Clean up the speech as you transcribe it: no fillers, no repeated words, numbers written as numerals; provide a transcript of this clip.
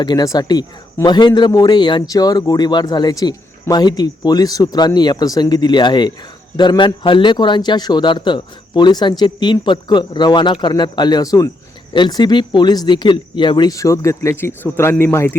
घेण्यासाठी महेंद्र मोरे यांच्यावर गोळीबार झाल्याची माहिती पोलीस सूत्रांनी या प्रसंगी दिली आहे. दरम्यान हल्लेखोरांच्या शोधार्थ पोलिसांचे 3 पथकं रवाना करण्यात आले असून LCB police देखील यावेळी शोध घेतल्याची सूत्रांनी माहिती.